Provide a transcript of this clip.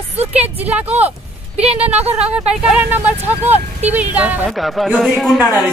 सुर्खेत जिल्लाको वीरेन्द्रनगर नगरपालिका वडा नम्बर 6 को टिभी डाँडा। यो फेरि कुन डाँडा?